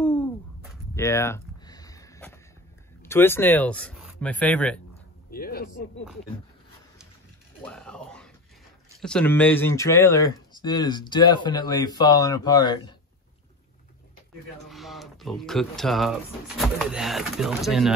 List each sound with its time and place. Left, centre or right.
0.0 s owl: centre
0.9 s a sound: centre
3.0 s speech: centre
5.3 s speech: left
7.6 s a sound: centre
8.9 s speech: centre
14.7 s speech: centre